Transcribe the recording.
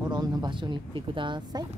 ろんな場所に行ってください。